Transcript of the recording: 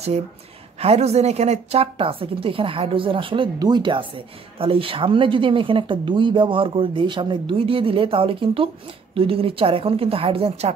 Hydrogen এখানে 4টা আছে, কিন্তু এখানে হাইড্রোজেন আসলে 2টা আছে। তাহলে এই সামনে যদি আমি এখানে একটা 2 ব্যবহার করে দিই, সামনে 2 দিয়ে দিলে তাহলে কিন্তু 2 দুগুণি 4, এখন কিন্তু হাইড্রোজেন 4।